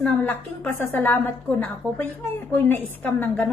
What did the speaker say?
Na malaking pasasalamat ko na ako pa ngayon ko na-scam ng gano'n.